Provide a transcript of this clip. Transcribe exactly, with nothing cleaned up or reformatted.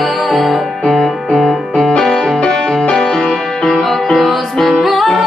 I'll close my mouth.